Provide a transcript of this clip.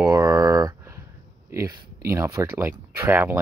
Or if, you know, for like traveling.